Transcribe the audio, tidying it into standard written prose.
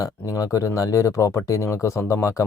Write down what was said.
നിങ്ങൾക്കൊരു നല്ലൊരു പ്രോപ്പർട്ടി നിങ്ങൾക്ക് സ്വന്തമാക്കാം.